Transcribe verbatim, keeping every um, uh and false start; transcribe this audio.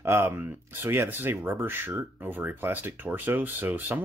Um, so yeah, this is a rubber shirt over a plastic torso, so someone